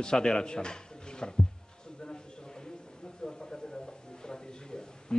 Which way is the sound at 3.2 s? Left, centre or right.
Left.